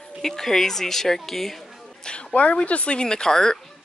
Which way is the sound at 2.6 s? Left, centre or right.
Left.